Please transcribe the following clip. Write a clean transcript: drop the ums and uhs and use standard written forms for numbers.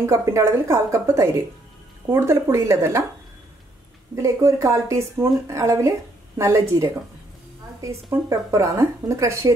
കപ്പിന്റെ അളവിൽ 1/4 കപ്പ് തൈര്, കൂടുതൽ പുളിയില്ലതല്ല. ഇതിലേക്ക് ഒരു 1/4 ടീസ്പൂൺ അളവിൽ നല്ല ജീരകം, 1/4 ടീസ്പൂൺ പെപ്പറാണ് ഒന്ന് ക്രഷ്.